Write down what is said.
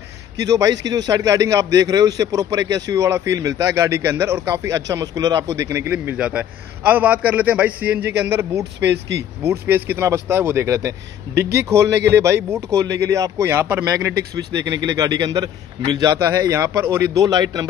कि जो भाई इसकी जो साइड ग्लाइडिंग आप देख रहे हो, इससे प्रॉपर एक एसयूवी वाला फील मिलता है गाड़ी के अंदर और काफी अच्छा मस्कुलर आपको देखने के लिए मिल जाता है। अब बात कर लेते हैं भाई सीएनजी के अंदर बूट स्पेस की। बूट स्पेस कितना बचता है वो देख लेते हैं। डिग्गी खोलने के लिए भाई, बूट खोलने के लिए आपको यहाँ पर मैग्नेटिक स्विच देखने के लिए गाड़ी के अंदर मिल जाता है यहाँ पर, और ये दो लाइट नंबर।